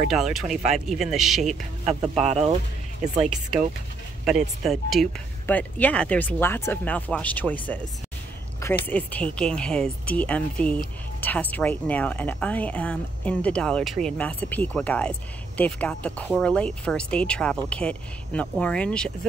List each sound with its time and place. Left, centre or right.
0.1 s speech: centre
2.2 s speech: right
4.2 s speech: centre